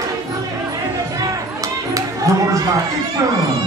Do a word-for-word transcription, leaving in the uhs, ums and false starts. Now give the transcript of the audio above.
残り時間いっぷん。